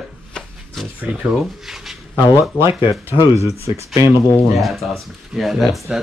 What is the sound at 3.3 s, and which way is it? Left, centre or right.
Speech, right.